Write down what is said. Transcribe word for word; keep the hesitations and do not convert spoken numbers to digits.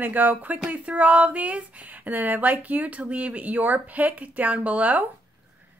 I'm gonna go quickly through all of these, and then I'd like you to leave your pick down below.